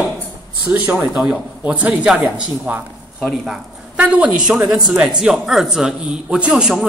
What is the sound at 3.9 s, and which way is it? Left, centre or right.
A man's voice, centre.